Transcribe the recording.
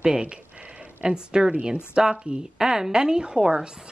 big and sturdy and stocky, and any horse